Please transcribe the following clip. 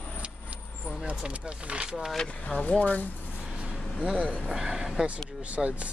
Floor mats on the passenger side are worn. Passenger side